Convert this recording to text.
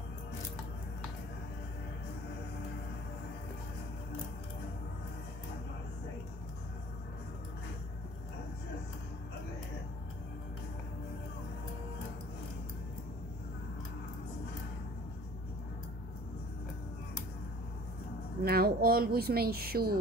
Now always make sure.